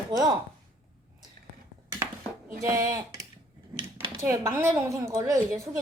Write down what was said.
고요. 이제 제 막내 동생 거를 이제 소개.